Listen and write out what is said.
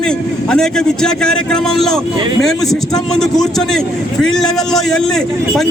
అనేక విద్యా కార్యక్రమంలో మేము సిస్టమ్ ముందు కూర్చొని ఫీల్డ్ లెవెల్లో వెళ్ళి.